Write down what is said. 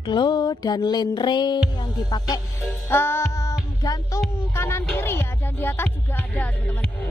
Glo dan lenre yang dipakai gantung kanan kiri ya, dan di atas juga ada teman-teman.